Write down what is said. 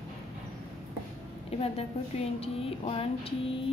এবার দেখো 21 টি।